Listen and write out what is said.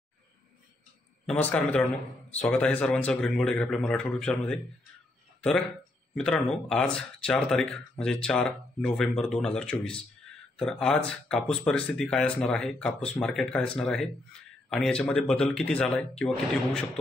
नमस्कार मित्रांनो, स्वागत आहे सर्वांचं green world agree आपल्या मराठी यूट्यूब चॅनलमध्ये. तर मित्रांनो, आज 4 तारीख म्हणजे 4 नोव्हेंबर 2024. तर आज कापूस परिस्थिती काय असणार आहे, कापूस मार्केट काय असणार आहे आणि याच्यामध्ये बदल किती झाला आहे किंवा किती होऊ शकतो.